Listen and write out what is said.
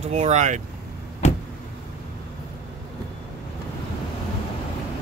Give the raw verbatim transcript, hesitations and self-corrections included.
Ride.